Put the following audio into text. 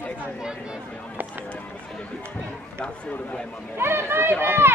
Extra work personally, I miss Sarah, I understand, but that's sort of where my mind is.